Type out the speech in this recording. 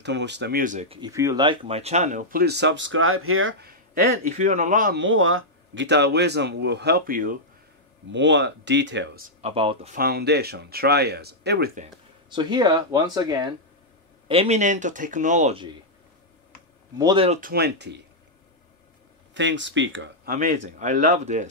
Tomohisa Music. If you like my channel, please subscribe here. And if you want to learn more, Guitar Wisdom will help you more details about the foundation, triads, everything. So here, once again, Eminent Technology, Model 20, Thing speaker. Amazing. I love this.